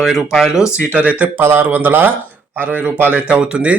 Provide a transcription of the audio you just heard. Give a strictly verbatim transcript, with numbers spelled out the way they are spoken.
రూపాయలు, సీటర్ అయితే పదహారు వందల అరవై రూపాయలు అయితే అవుతుంది.